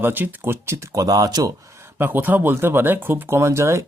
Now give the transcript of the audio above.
কদাচিৎ, কচ্চিত, কদাচ, বা কোথাও বলতে পারে খুব কমের জায়গায়।